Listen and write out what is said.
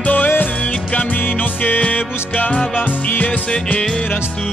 El camino que buscaba y ese eras tú.